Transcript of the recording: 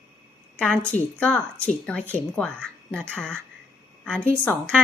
การฉีดก็ฉีดน้อยเข็มกว่านะคะ อันที่2ค่า